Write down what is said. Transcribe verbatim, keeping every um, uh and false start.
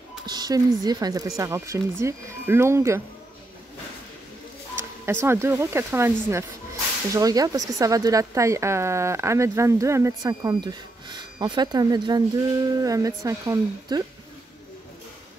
Chemisier, enfin ils appellent ça robe chemisier, longue. Elles sont à deux euros quatre-vingt-dix-neuf. Je regarde parce que ça va de la taille à un mètre vingt-deux à un mètre cinquante-deux. En fait, un mètre vingt-deux, un mètre cinquante-deux.